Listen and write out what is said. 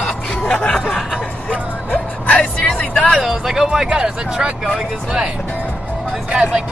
I seriously thought, I was like, oh my god, there's a truck going this way. This guy's like,